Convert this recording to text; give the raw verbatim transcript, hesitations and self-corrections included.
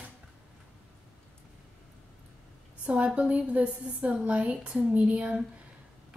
So I believe this is the light to medium.